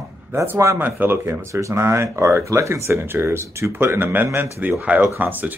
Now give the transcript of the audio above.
That's why my fellow canvassers and I are collecting signatures to put an amendment to the Ohio Constitution.